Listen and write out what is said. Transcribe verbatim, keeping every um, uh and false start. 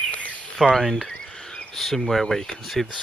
Find somewhere where you can see the